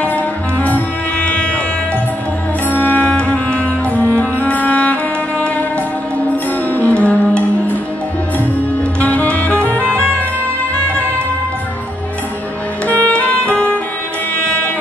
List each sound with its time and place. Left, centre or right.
0.0 s music: left
2.7 s music: left
6.9 s music: left
9.0 s music: left
12.8 s music: left